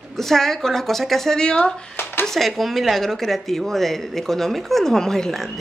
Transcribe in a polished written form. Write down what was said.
¿Sabes? Con las cosas que hace Dios, no sé, con un milagro creativo de económico, nos vamos a Islandia.